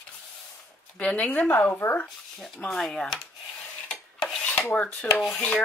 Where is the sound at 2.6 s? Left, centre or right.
Centre.